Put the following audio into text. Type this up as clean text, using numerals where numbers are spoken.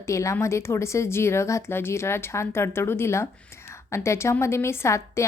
तेलामध्ये थोडंसं जिरं घातलं, जिऱ्याला छान तडतडू दिलं आणि त्याच्यामध्ये मी 7 ते